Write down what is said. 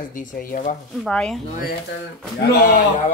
Dice ahí abajo. Vaya. No, ya está. No.